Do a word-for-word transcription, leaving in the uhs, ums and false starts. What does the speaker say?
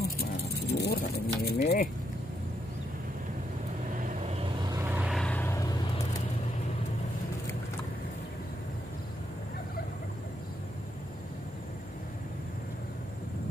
Mati lur, ini.